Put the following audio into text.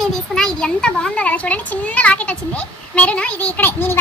నేను తీసుకున్నా. ఇది ఎంత బాగుందో కదా చూడండి, చిన్న లాకెట్ వచ్చింది మెరూన్. ఇది ఇక్కడే నేను.